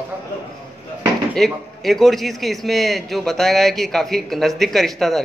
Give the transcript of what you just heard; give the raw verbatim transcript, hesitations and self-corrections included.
एक एक और चीज़ कि इसमें जो बताया गया है कि काफ़ी नज़दीक का रिश्ता था।